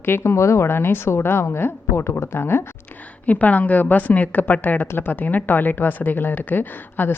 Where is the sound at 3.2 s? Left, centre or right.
Left.